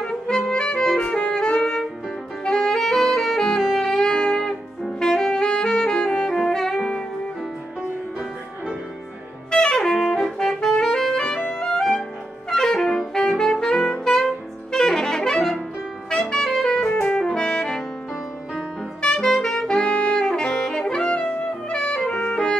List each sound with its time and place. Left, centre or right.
0.0 s music: centre
2.4 s saxophone: centre
9.5 s saxophone: centre
9.9 s music: centre
12.4 s saxophone: centre
16.8 s music: left
17.1 s saxophone: centre
18.9 s music: centre
19.7 s saxophone: centre
22.2 s music: centre